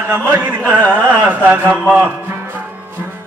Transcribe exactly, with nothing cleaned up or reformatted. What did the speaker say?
Tagama ɲininka tagama.